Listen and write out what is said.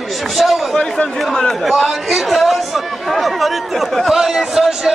شفشاون. باريس سان جيرمان هذا. وعن إيتاس باريس سان.